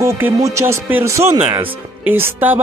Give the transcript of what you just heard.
Que muchas personas estaban.